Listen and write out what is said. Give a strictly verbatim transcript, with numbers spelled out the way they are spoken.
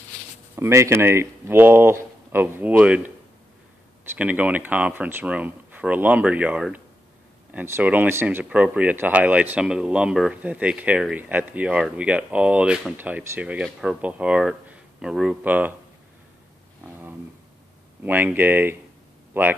I'm making a wall of wood. It's gonna go in a conference room for a lumber yard, and so it only seems appropriate to highlight some of the lumber that they carry at the yard. We got all different types here. I got Purple Heart, Marupa, um, Wenge, Black.